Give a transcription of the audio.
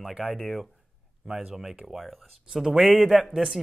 Like I do, might as well make it wireless. So the way that this